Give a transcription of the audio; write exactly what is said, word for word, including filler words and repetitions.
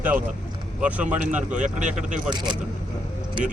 అవుతుంది. వర్షం పడింది అనుకో, ఎక్కడ ఎక్కడ దిగబడిపోతుంది. మీరు.